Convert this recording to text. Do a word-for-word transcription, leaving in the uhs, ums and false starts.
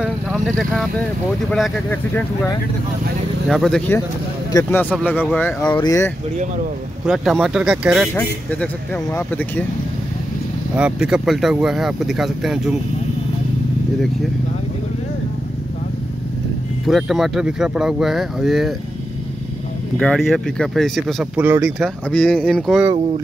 हमने देखा यहाँ पे बहुत ही बड़ा एक एक्सीडेंट हुआ है। यहाँ पे देखिए कितना सब लगा हुआ है और ये पूरा टमाटर का कैरेट है, ये देख सकते हैं। वहाँ पे देखिए पिकअप पलटा हुआ है, आपको दिखा सकते हैं जूम। ये देखिए पूरा टमाटर बिखरा पड़ा हुआ है और ये गाड़ी है, पिकअप है, इसी पे सब पूरा लोडिंग था। अभी इनको।